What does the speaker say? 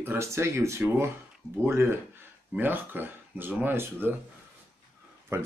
Растягивать его более мягко, нажимая сюда пальцем.